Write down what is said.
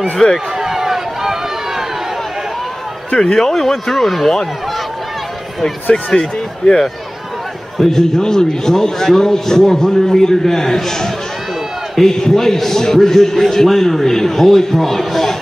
Vic. Dude, he only went through in one. Like 60. Yeah. Ladies and gentlemen, results, girls 400 meter dash. 8th place, Bridget Flannery, Holy Cross.